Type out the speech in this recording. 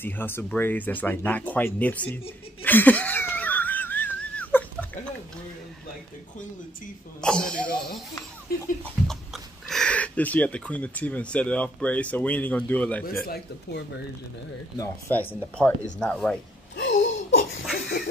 Hustle braids that's like not quite Nipsey. I got more of like the Queen Latifah and Set It Off. Yeah, she got the Queen Latifah and Set It Off braids, so we ain't even gonna do it like that. It's like the poor version of her. No, facts, and the part is not right.